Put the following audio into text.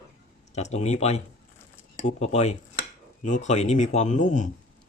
จัดตรงนี้ไป ทุบเข้าไป เนื้อไข่นี่มีความนุ่ม